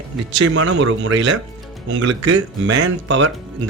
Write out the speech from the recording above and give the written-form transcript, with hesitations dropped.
நிச்சயமான ஒரு முறையில் உங்களுக்கு மேன் பவர் இந்த.